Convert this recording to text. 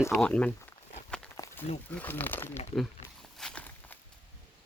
อ่อนมัน นกนี่เป็นนกกินแหละ